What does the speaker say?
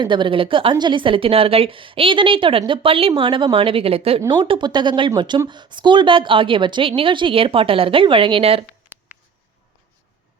உயிரிழந்தவர்களுக்கு அஞ்சலி செலுத்தினார்கள். இதனைத் தொடர்ந்து பள்ளி மாணவ மாணவிகளுக்கு நோட்டு புத்தகங்கள் மற்றும் ஸ்கூல் பேக் ஆகியவற்றை நிகழ்ச்சி ஏற்பாட்டாளர்கள் வழங்கினர்.